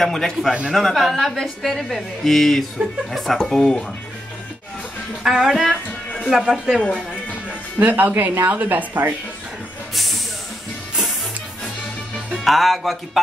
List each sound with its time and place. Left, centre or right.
0.0 s a woman's voice: centre
5.2 s speech: centre
7.8 s a woman's voice: right
12.3 s speech: centre